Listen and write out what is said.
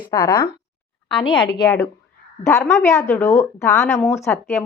ఇస్తారా అని అడిగాడు. ధర్మవ్యాధుడు దానము, సత్యము.